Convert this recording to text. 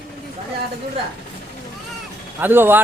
అదిగో.